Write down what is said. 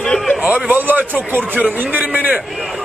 Abi vallahi çok korkuyorum. İndirin beni.